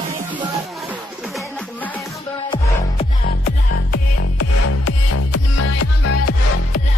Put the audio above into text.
(no speech)